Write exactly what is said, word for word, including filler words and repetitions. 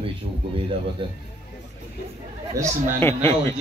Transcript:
Ekyokugoberera abagagga. Besimani naawe.